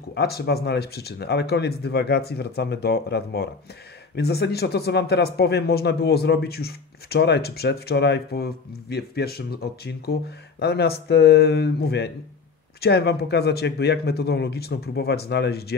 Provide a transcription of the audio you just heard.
A trzeba znaleźć przyczyny. Ale koniec dywagacji, wracamy do Radmora. Więc zasadniczo to, co Wam teraz powiem, można było zrobić już wczoraj czy przedwczoraj w pierwszym odcinku. Natomiast mówię, chciałem Wam pokazać jakby jak metodą logiczną próbować znaleźć